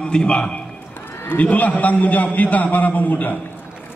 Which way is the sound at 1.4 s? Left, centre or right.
Left.